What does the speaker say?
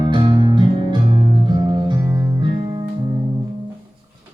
(no speech)